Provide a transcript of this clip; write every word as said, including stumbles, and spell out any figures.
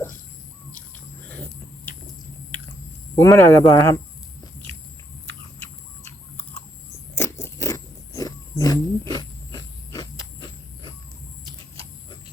ปรุงมาแล้วเรียบร้อยครับ อืม